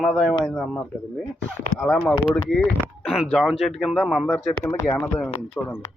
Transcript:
జ్ఞానోదయం అయింది అన్నారు కదండి. అలా మా ఊడికి జామ చెట్టు కింద, మందార చెట్టు కింద జ్ఞానోదయం అయింది చూడండి.